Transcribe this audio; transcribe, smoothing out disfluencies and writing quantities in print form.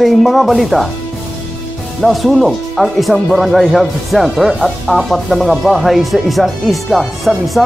Mga balita. Nasunog ang isang barangay health center at apat na mga bahay sa isang isla sa Misamis.